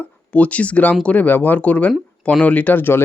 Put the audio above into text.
25 গ্রাম করে ব্যবহার করবেন 15 লিটার জলে।